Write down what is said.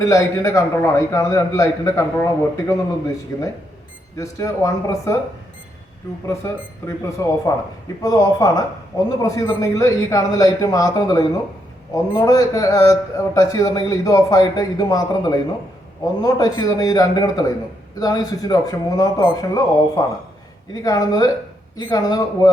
ലൈറ്റിന്റെ കൺട്രോളാണ്. ഈ കാണുന്ന രണ്ട് ലൈറ്റിന്റെ കൺട്രോളാണ് വെർട്ടിക്കൽ എന്നുള്ളത് ഉദ്ദേശിക്കുന്നത്. Just 1 press, 2 press, 3 press ഓഫാണ്. ഇപ്പോൾ അത് ഓഫാണ്. ഒന്ന് പ്രസ് ചെയ്തിട്ടുണ്ടെങ്കിൽ ഈ കാണുന്ന ലൈറ്റ് മാത്രം തെളിയുന്നു. ഒന്നോട് ടച്ച് ചെയ്തിട്ടുണ്ടെങ്കിൽ ഇത് ഓഫായിട്ട് ഇത് മാത്രം തെളിയുന്നു. ഒന്നോ ടച്ച് ചെയ്തിട്ടുണ്ടെങ്കിൽ രണ്ടും കൂടെ തെളിയുന്നു. ഇതാണ് ഈ സ്വിച്ചിന്റെ ഓപ്ഷൻ. മൂന്നാമത്തെ ഓപ്ഷനിൽ ഓഫാണ്. ഇനി ഈ കാണുന്നത്.